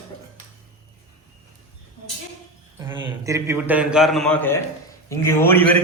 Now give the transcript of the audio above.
திருப்பி விட்டதன் காரணமாக இங்கு ஓடி.